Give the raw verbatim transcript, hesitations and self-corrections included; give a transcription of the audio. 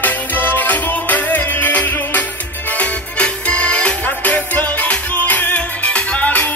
O gosto do beijo, apressando o sorriso.